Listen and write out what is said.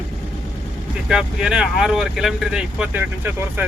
ಪಿಕಪ್ಗೆ 6.5 kilometre ಇದೆ, 22 ನಿಮಿಷ ತೋರಿಸ್ತಾ.